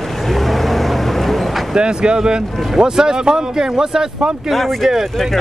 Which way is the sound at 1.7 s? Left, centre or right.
Right.